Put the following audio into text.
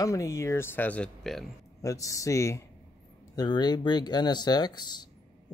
How many years has it been? Let's see. The Raybrig NSX.